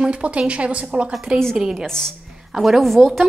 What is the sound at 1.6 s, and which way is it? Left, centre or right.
Speech, centre.